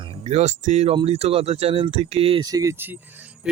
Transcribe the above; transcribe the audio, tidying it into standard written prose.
গৃহস্থের অমৃতকথা চ্যানেল থেকে এসে গেছি।